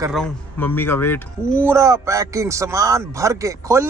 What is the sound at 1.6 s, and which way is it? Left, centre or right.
Speech, centre.